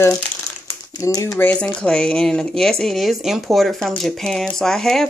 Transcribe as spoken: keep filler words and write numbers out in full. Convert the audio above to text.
The, the new resin clay, and yes, it is imported from Japan. So I have